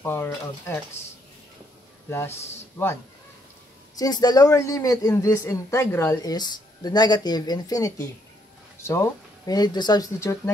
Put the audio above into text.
Power of x plus 1. Since the lower limit in this integral is the negative infinity, so we need to substitute.